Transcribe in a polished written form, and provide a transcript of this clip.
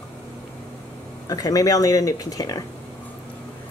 Okay, maybe I'll need a new container.